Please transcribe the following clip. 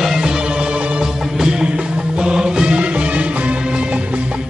صبري طويل.